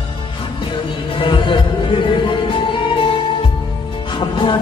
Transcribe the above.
한 명이 가는데.